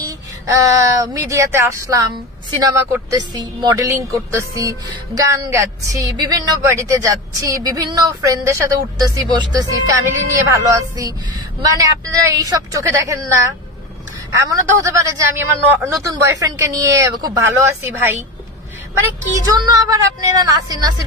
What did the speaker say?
মিডিয়াতে আসলাম, সিনেমা করতেছি, মডেলিং করতেছি, গান গাচ্ছি, বিভিন্ন বাড়িতে যাচ্ছি, বিভিন্ন ফ্রেন্ডদের সাথে উঠতেছি বসতেছি, ফ্যামিলি নিয়ে ভালো আছি। মানে আপনারা এইসব চোখে দেখেন না? এমনও তো হতে পারে যে আমি আমার নতুন বয়ফ্রেন্ডকে নিয়ে খুব ভালো আছি ভাই। মানে কি জন্য আবার আপনারা নাসির নাসির?